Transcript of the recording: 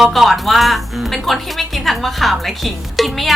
ก่อนว่าเป็นคนที่ไม่กินทั้งมะขามและขิง กินไม่